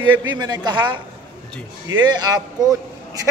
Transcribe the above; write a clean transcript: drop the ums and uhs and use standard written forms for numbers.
ये भी मैंने कहा जी, ये आपको 6।